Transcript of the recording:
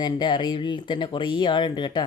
എന്റെ അറിവിൽ തന്നെ കുറേ ആളുണ്ട് കേട്ടോ.